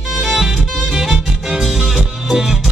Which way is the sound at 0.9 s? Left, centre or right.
Centre.